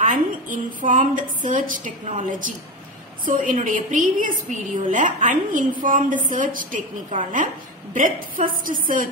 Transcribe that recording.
Uninformed search technology. So என்னுடைய previous வீடியோல uninformed search டெக்னிக்கான breadth first search.